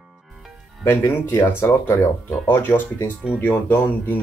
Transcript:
Benvenuti al Salotto alle 8. Oggi ospite in studio Don Din.